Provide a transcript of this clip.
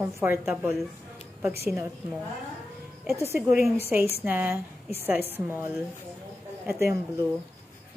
Comfortable pag sinuot mo. Ito siguro yung size na isa small. Ito yung blue.